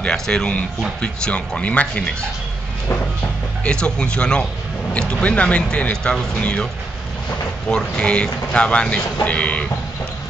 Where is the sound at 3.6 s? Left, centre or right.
Centre.